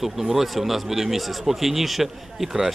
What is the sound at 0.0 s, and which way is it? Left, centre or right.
A man's voice, centre.